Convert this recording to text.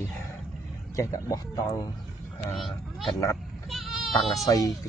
ចេះតែបោះតង់កណាត់តង់អាស័យ។